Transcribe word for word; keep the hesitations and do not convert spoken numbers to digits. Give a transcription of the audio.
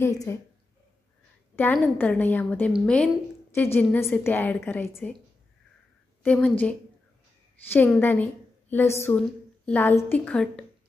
घ्यायचं आहे. त्यानंतरनं यामध्ये मेन जे जिन्नस आहे ते ॲड करायचे, ते म्हणजे शेंगदाणे, लसूण, लाल तिखट.